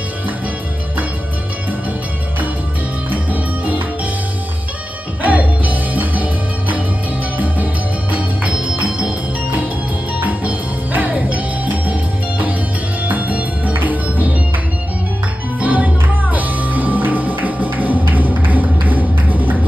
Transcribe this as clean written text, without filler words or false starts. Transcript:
Hey! Hey! Throwing the rock!